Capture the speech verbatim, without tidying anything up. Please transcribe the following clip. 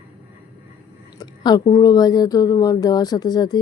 আর কুমড়ো ভাজা তো তোমার দেওয়ার সাথে সাথেই।